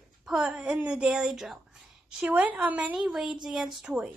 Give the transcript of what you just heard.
part in the daily drill. She went on many raids against Tories.